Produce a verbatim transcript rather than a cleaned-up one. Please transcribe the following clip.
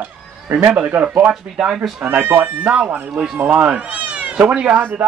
Remember, they've got a bite to be dangerous, and they bite no one who leaves them alone. So when you go home today,